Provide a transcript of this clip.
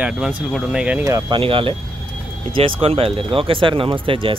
అడ్వాన్సులు కూడా ఉన్నాయి కానీ ఇక పని కాలే, ఇది చేసుకొని బయలుదేరుదాం. ఓకే సార్, నమస్తే, జై.